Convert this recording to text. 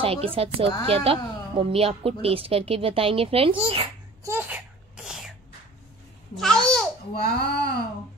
चाय के साथ सर्व किया था। मम्मी आपको टेस्ट करके बताएंगे फ्रेंड्स। वाह।